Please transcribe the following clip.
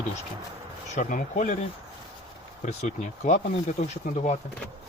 Подушки в чорному кольорі, присутні клапани для того, щоб надувати.